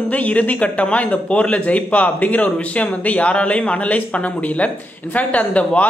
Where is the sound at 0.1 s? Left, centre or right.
Left.